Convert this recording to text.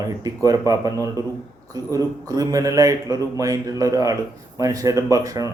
ഇട്ടിക്കോര പാപ്പൻ എന്ന് പറഞ്ഞിട്ടൊരു ക്രിമിനലായിട്ടുള്ളൊരു മൈൻഡുള്ള ഒരാൾ മനുഷ്യരുടെ ഭക്ഷണം.